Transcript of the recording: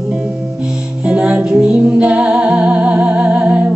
And I dreamed I